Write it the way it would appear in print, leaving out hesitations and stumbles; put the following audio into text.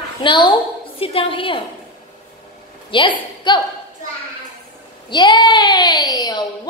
No, sit down here. Yes, go. Yay!